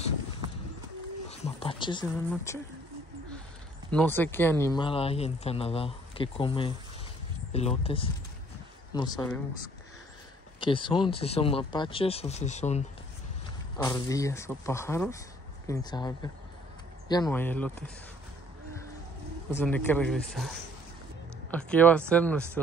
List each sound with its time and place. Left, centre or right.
1.6 s speech: centre
3.9 s speech: centre
10.6 s speech: centre
13.8 s speech: centre
19.5 s speech: centre